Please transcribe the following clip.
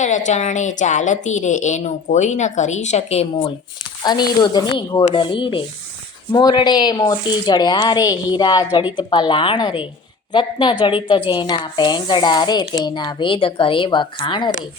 ચરણે ચાલતી રે, એનું કોઈ ન કરી શકે મોલ. અનિરુદ્ધની ઘોડલી રે. મોરડે મોતી જડ્યા રે, હીરા જડિત પલાણ રે. રત્ન જડિત જેના પેંગડા રે, તેના વેદ કરે વખાણ રે.